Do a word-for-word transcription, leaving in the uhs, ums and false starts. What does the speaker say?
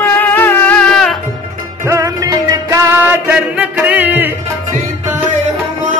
د مینې قدر نکړي.